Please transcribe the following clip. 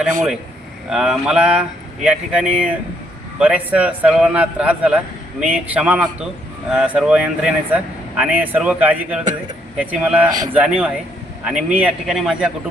झाल्यामुळे मला या ठिकाणी बरेच सर्वांना त्रास झाला. मी क्षमा मागतो सर्व यंत्रणेचा आणि सर्व काळजी करत होते याची मला जाणीव आहे आणि मी या ठिकाणी माझ्या कुटुंब.